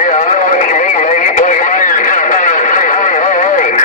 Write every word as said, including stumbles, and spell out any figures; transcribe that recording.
Yeah, I know what you mean, man. You plug them out here and kind of say, hey, hey, hey.